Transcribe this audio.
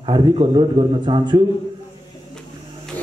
हार्दिक अनुरोध गर्न चाहन्छु।